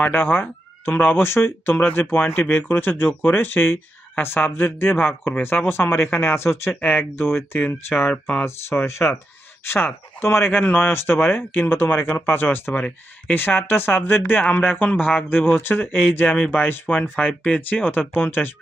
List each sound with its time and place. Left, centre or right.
0.1 s speech: left
8.1 s speech: centre
8.4 s speech: left
18.1 s speech: left